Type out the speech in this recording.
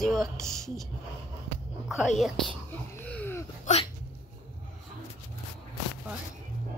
Eu aqui. Eu caí aqui.